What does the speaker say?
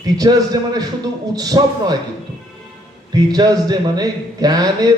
Teachers day মানে শুধু উৎসব নয়, কিন্তু টিচার্স ডে মানে জ্ঞানের।